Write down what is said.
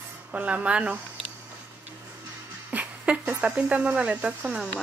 Con la mano. Está pintando las letras con la mano.